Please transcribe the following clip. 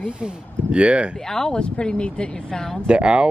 Yeah. The owl was pretty neat that you found. The owl.